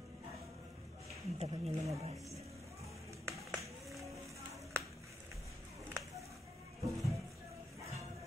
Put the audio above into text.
Ang tagal niya lumabas.